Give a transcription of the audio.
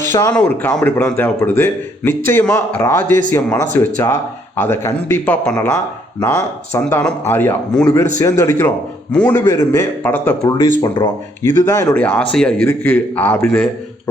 ஃப்ரெஷ்ஷான ஒரு காமெடி படம் தேவைப்படுது. நிச்சயமாக ராஜேஷ் என் மனசு வச்சா அதை கண்டிப்பாக பண்ணலாம். நான், சந்தானம், ஆர்யா 3 பேர் சேர்ந்து அடிக்கிறோம், 3 பேருமே படத்தை ப்ரொடியூஸ் பண்ணுறோம். இதுதான் என்னுடைய ஆசையாக இருக்குது அப்படின்னு.